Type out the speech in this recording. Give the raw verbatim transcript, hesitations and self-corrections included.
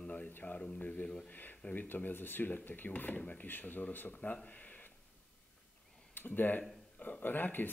Egy három nővér, mert mit tudom, ez a születtek jó filmek is az oroszoknál. De a rákényszerített.